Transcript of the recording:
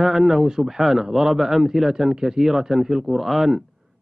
أنه سبحانه ضرب أمثلة كثيرة في القرآن.